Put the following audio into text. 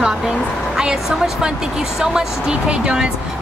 Toppings. I had so much fun. Thank you so much to DK Donuts.